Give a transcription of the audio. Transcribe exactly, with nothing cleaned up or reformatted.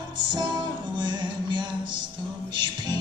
Całe miasto śpi.